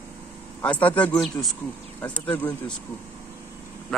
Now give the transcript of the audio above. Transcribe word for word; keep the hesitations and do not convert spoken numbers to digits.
I started going to school. I started going to school.